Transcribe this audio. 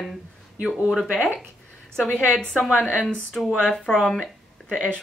Your order back. So we had someone in store from the Ash.